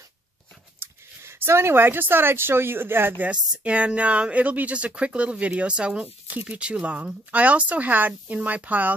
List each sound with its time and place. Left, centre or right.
0.7 s speech: right
3.3 s speech: centre